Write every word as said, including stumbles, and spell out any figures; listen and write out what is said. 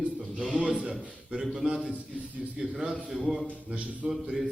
Вдалося переконати сільських рад всього на шістсот тридцять.